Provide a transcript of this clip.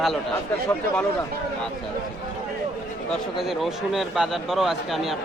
ভালোটা। আজকের সবচেয়ে ভালোটা। আচ্ছা আচ্ছা। দর্শক, এই যে রসুনের বাজার দরও আজকে আমি।